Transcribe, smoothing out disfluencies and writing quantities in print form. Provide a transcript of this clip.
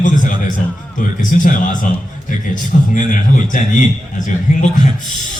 홍보대사가 돼서 또 이렇게 순천에 와서 이렇게 축하 공연을 하고 있자니 아주 행복한.